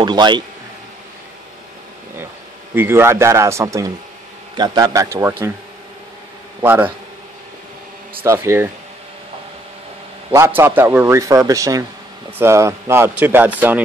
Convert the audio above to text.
Light. We grabbed that out of something and got that back to working. A lot of stuff here. Laptop that we're refurbishing. It's not too bad Sony.